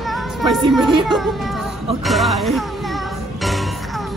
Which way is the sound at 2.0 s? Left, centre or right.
Centre.